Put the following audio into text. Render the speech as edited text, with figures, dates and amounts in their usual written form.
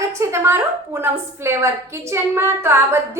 છે તમારું પૂનમ્સ ફ્લેવર કિચનમાં. તો આ બધી